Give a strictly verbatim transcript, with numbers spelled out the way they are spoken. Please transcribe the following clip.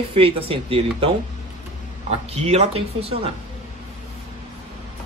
Perfeita a centelha, então aqui ela tem que funcionar.